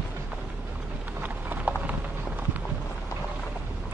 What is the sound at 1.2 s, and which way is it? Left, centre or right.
Clip-clop, right.